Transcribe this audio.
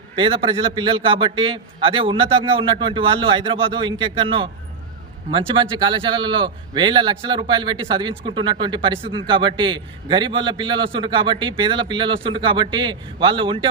పేద ప్రజల పిల్లలు కాబట్టి, అదే ఉన్నతంగా ఉన్నటువంటి వాళ్ళు హైదరాబాదు ఇంకెక్కడనో మంచి మంచి కళాశాలలలో వేల లక్షల రూపాయలు పెట్టి చదివించుకుంటున్నటువంటి పరిస్థితి ఉంది. కాబట్టి గరీబోళ్ళ పిల్లలు వస్తుండ్రు కాబట్టి, పేదల పిల్లలు వస్తుండ్రు కాబట్టి వాళ్ళు ఉంటే.